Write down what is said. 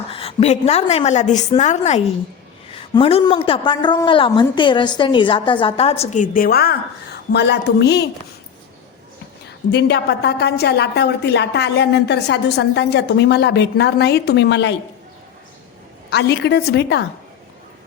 भेटणार नाही, मला दिसणार नाही. म्हणून मग त्या पांडुरंगाला म्हणते रस्त्याने जाता जाताच की देवा, मला तुम्ही दिंड्या पताकांच्या लाटावरती लाटा आल्यानंतर साधू संतांच्या तुम्ही मला भेटणार नाही, तुम्ही मला अलीकडंच भेटा.